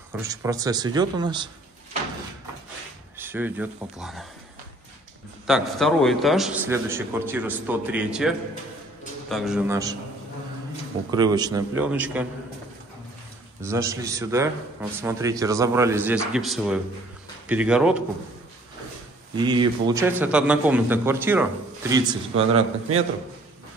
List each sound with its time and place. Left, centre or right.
0.1 s a man's voice: centre
3.2 s a man's voice: centre
5.5 s a man's voice: centre
11.1 s a man's voice: centre
13.6 s a man's voice: centre
19.3 s a man's voice: centre